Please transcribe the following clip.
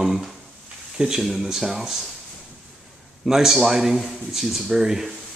Kitchen in this house. Nice lighting. You can see it's a very